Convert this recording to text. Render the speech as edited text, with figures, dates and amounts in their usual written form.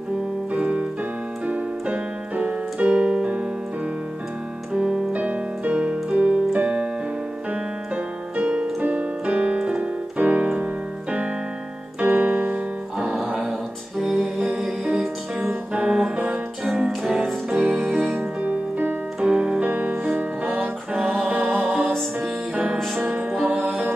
I'll take you home again, Kathleen, across the ocean wild.